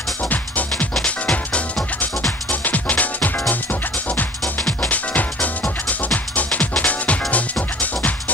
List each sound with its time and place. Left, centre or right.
0.3 s music: left
2.6 s music: left
4.8 s music: left